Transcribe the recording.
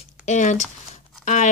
And I